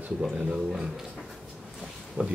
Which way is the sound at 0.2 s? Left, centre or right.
Centre.